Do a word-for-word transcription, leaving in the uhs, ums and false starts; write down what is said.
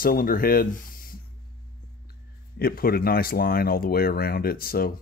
Cylinder head, it put a nice line all the way around it, so.